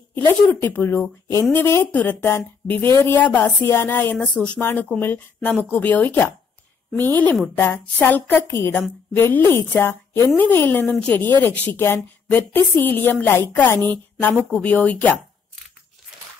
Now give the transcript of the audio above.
ഇലചുരുട്ടിപ്പുഴു എന്നിവയെ തുരത്താൻ ബിവേറിയ ബാസിയാന എന്ന സൂക്ഷ്മാണുക്കുമിൾ നമുക്ക് ഉപയോഗിക്കാം. മീലിമുട്ട, ശൽക്കക്കീടം, വെള്ളീച്ച എന്നിവയിൽ നിന്നും ചെടിയെ രക്ഷിക്കാൻ വെർട്ടിസീലിയം ലൈക്കാനി നമുക്കുപയോഗിക്കാം.